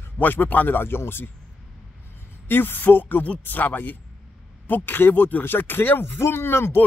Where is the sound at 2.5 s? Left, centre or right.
Left.